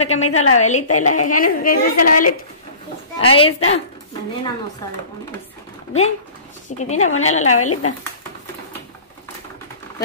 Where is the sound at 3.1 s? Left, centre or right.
Centre.